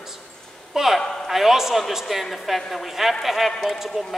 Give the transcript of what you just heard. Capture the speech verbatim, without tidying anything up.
But I also understand the fact that we have to have multiple.